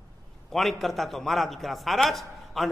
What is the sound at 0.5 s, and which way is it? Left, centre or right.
A man's voice, centre.